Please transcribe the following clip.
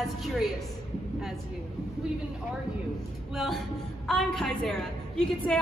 As curious as you. Who even are you? Well, I'm Kaizera. You could say